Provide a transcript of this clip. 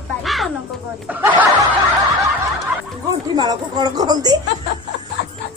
ପାରି କନକ ଗରି। ଗଣ୍ଠି ମାଳକୁ କଣ କହନ୍ତି?